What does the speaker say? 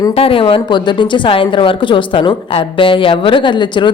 తింటారేమో అని పొద్దున్న నుంచి సాయంత్రం వరకు చూస్తాను. అబ్బే ఎవరు కదిలిచ్చరు.